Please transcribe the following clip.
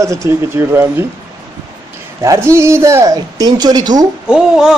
अच्छा, ठीक है, चीड़ राम जी। यार जी, ई ता टिंचोली थू। ओ,